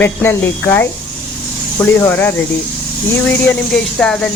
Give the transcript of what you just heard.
ಬೆಟ್ನಲ್ಲಿಕಾಯಿ ಪುಳಿಹೋರ ready. ಈ video ನಿಮಗೆ ಇಷ್ಟ ಆದಲ್ಲಿ.